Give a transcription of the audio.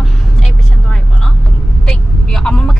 အဲ့ပချန်သွားပြီပေါ့နော်။တိတ်ပြီးတော့အမမ